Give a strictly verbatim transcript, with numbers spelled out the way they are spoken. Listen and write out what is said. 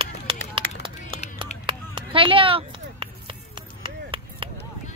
Kaileo.